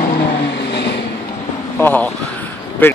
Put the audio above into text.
Oh, been.